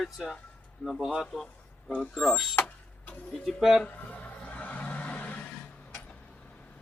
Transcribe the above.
Набагато краще. І тепер.